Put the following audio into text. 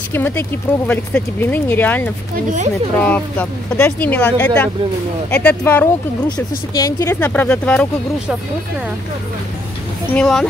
Мы такие пробовали, кстати, блины нереально вкусные, правда. Подожди, Милан, это творог и груша. Слушайте, интересно, правда, творог и груша вкусная? Милан.